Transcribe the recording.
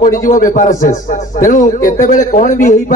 ପଡ଼ିଯିବ, ବେପାର ଶେଷ। ତେଣୁ କେତେବେଳେ କଣ ବି ହେଇପାରେ।